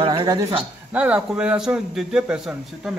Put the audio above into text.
Voilà, regardez ça. Là, la conversation de deux personnes.